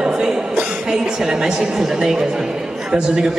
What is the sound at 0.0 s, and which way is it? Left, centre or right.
A woman's voice, centre.